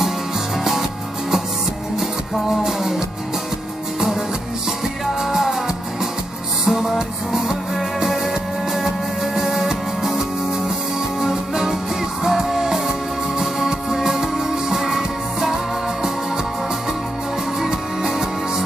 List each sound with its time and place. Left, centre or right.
2.0 s music: centre
5.2 s music: centre
6.6 s music: centre
7.0 s music: centre
8.7 s music: centre
11.2 s music: centre